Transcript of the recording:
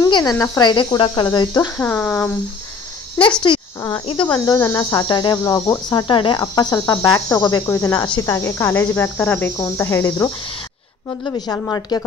ಹಿಂಗೆ ನನ್ನ ಫ್ರೈಡೇ ಕೂಡ ಕಳೆದೋಯ್ತು. ನೆಕ್ಸ್ಟ್ ಇದು ಬಂದು ನನ್ನ Saturday vlog. Saturday ಅಪ್ಪ ಸ್ವಲ್ಪ ಬ್ಯಾಗ್ ತೊಗೋಬೇಕು, ಇದನ್ನು ಹರ್ಷಿತಾಗೆ ಕಾಲೇಜ್ ಬ್ಯಾಗ್ ಥರ ಬೇಕು ಅಂತ ಹೇಳಿದರು. ಮೊದಲು ವಿಶಾಲ್ ಮಾರ್ಟ್ಗೆ.